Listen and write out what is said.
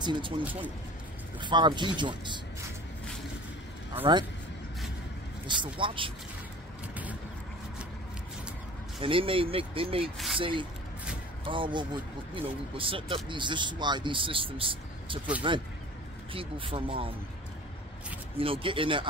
And 2020, the 5G joints. All right? It's to watch you. And they may say, oh, well, we're setting up these, this is why these systems to prevent people from, you know, getting their